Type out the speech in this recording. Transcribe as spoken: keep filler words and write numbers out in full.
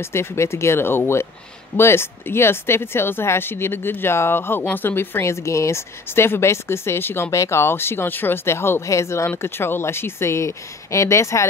Steffy back together or what. But yeah, Steffy tells her how she did a good job. Hope wants them to be friends again. Steffy basically says she gonna back off. She gonna trust that Hope has it under control, like she said. And that's how.